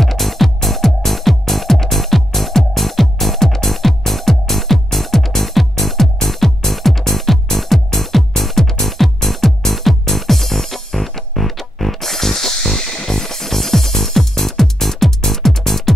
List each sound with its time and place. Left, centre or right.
0.0 s music: centre